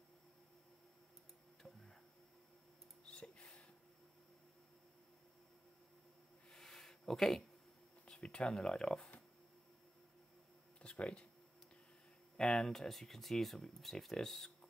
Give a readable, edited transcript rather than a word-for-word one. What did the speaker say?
Done. Save. Okay, so we turn the light off. That's great. And as you can see, so we save this,